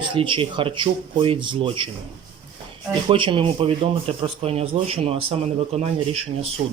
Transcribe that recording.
Слідчий Харчук коїть злочини. І хочемо йому повідомити про скоєння злочину, а саме невиконання рішення суду.